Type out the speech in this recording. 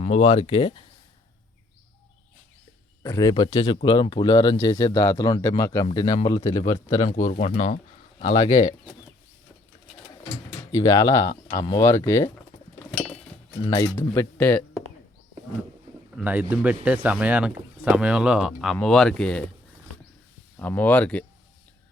అమ్మవారికి రేపు వచ్చే శుక్రవారం పులిహోరం చేసే దాతలు ఉంటే మా కమిటీ నెంబర్లు తెలియపరుస్తారని కోరుకుంటున్నాం. అలాగే ఈవేళ అమ్మవారికి నైవేద్యం పెట్టే సమయంలో అమ్మవారికి.